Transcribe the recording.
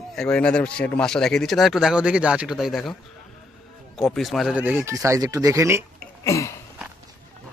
একবার এনাদের একটু মাছটা দেখিয়ে দিচ্ছে। দাদা একটু দেখাও দেখি, যা আছে একটু তাই দেখাও। ক পিস মাছ আছে দেখি, কি সাইজ একটু দেখে নি।